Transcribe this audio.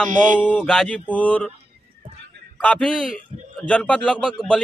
मऊ, गाजीपुर, काफ़ी जनपद लगभग।